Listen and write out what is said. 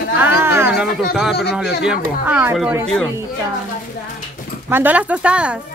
Ah. Mandando tostadas, pero no salió tiempo. Ay, por el curtido. Pobrecita. ¿Mandó las tostadas?